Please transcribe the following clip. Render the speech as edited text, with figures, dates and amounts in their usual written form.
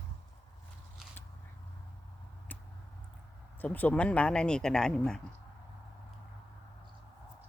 สมๆ มันหวาน อันนี้ก็ได้นี่หมาก